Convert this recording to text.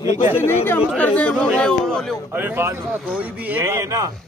नहीं कि हम कर दें, वो ले वो ले। अरे बात कोई भी यही है ना।